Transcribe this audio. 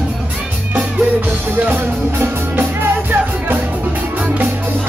Yeah, it's just begun. Yeah, it's just begun.